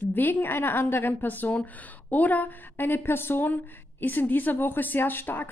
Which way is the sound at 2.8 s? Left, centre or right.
Left.